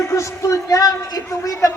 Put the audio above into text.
Gusto niyang ituwid ang